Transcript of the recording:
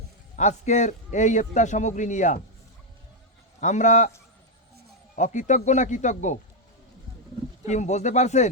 আজকের এই ইফতার সামগ্রী নিয়ে আমরা অকৃতজ্ঞ না কৃতজ্ঞ কি বুঝতে পারছেন?